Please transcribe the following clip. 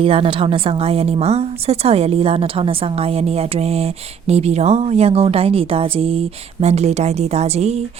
လ 2025ရက်နေ့မှ16ရက်4လ2025ရက်နေ့အတွင်းနေပြည်တော်၊ရန်ကုန်တိုင်းဒေသကြီး၊မန္တလေးတိုင်းဒေသကြီး၊